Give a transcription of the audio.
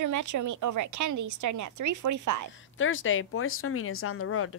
Metro meet over at Kennedy starting at 3:45. Thursday, boys swimming is on the road to